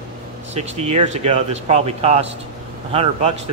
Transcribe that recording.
60 years ago, this probably cost $100 to